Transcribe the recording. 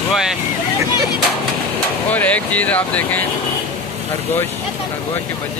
वो है। और एक चीज़ आप देखें, खरगोश के बच्चे।